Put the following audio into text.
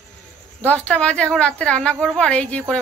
10টা বাজে, এখন রাত্রে রান্না করবো। আর এই যে করে।